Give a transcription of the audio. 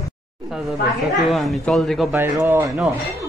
साझा भइसक्यो, हामी चल्दिएको बाहिर होइन।